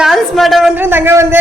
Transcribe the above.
Dance ಮಾಡೋ ಅಂದ್ರೆ ನಂಗೆ ಒಂದೇ.